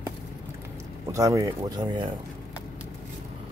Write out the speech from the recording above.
What time you have?